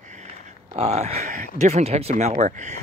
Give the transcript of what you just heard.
Different types of malware.